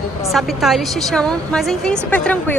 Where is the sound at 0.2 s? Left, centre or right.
Centre.